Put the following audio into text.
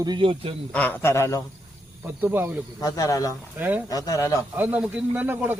ചോദിച്ചിട്ടുണ്ട്. ആ, തരാലോ. 10 പാവലക്കുരു. അത് തരാലോ. ഏ? അത് തരാലോ. അത് നമുക്ക് ഇന്ന് തന്നെ കൊടുക്കാം.